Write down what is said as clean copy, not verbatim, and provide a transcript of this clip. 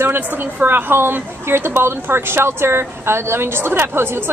Donut's looking for a home here at the Baldwin Park shelter. I mean, just look at that pose. He looks